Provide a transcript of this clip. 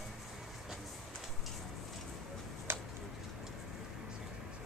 5, 6, 7, 8, 9, 10, 11, 12, 13, 14, 15, 16,